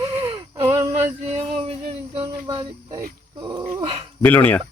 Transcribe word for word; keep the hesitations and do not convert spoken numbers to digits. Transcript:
আমার মা জিএম অফিসের এখানে বাড়িতে থাকতো। বিলোনিয়া।